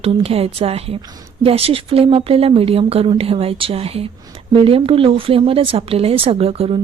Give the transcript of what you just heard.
घ्यायचं आहे. गॅसची फ्लेम आपल्याला मीडियम करून ठेवायची आहे. Medium to low फ्लेमवरच आपल्याला हे सगळं करून.